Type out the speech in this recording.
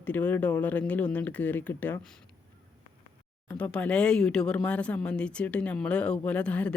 10-20 ഡോളറെങ്കിലും ഒന്നുണ്ട് കയറി കിട്ടുക. അപ്പോൾ പല യൂട്യൂബർമാരെ സംബന്ധിച്ചിട്ട് നമ്മൾ അതുപോലെ.